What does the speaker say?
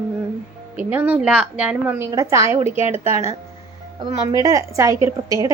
പിന്നെ ഒന്നുമില്ല, ഞാനും മമ്മിയും കൂടെ ചായ കുടിക്കാൻ എടുത്താണ്. അപ്പം മമ്മിയുടെ ചായക്കൊരു പ്രത്യേക.